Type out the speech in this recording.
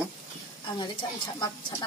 Angade cha·na.